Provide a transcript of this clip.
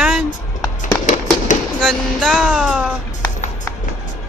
Yan. Ganda.